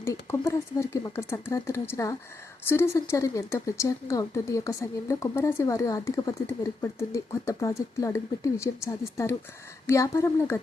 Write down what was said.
కుంభరాశి వారికి మకర సంక్రాంతి రోజున సూర్య సంచారం ఎంతో ప్రత్యేకంగా ఉంటుంది. ఈ యొక్క సమయంలో కుంభరాశి వారి ఆర్థిక పరిస్థితి మెరుగుపడుతుంది. కొత్త ప్రాజెక్టులు అడుగుపెట్టి విజయం సాధిస్తారు. వ్యాపారంలో